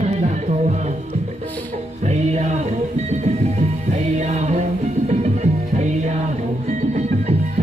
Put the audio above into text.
दाखवा. हैया हो, हैया हो, हैया हो.